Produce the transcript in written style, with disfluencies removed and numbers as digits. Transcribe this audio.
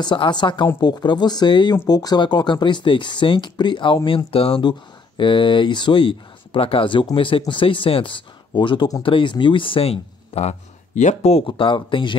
A sacar um pouco para você e um pouco você vai colocando para stake, sempre aumentando isso aí. Para casa, eu comecei com 600, hoje eu tô com 3.100, tá? E é pouco, tá? Tem gente